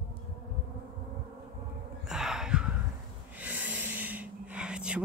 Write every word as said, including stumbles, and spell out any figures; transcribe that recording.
아이고.